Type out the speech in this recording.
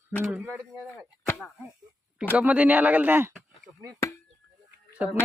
Pickup मध्ये न्यायला लागेल त्या. सपने.